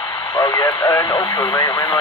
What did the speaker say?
Well, yeah, and also, mate, I mean,